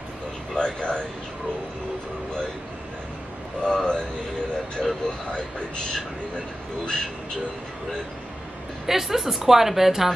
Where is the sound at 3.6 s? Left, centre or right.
Left.